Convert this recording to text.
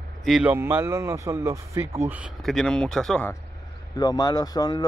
Y lo malo no son los ficus que tienen muchas hojas. Lo malo son